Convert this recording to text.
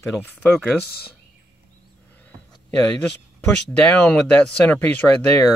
If it'll focus. Yeah, you just push down with that centerpiece right there.